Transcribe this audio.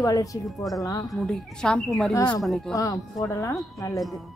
வளர்ச்சிக்கு போடலாம். முடி ஷாம்பு மாதிரி யூஸ் பண்ணிக்கலாம். போடலாம், நல்லது.